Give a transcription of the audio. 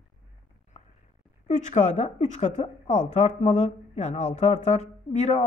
3K'da 3 katı 6 artmalı. Yani 6 artar. 1'e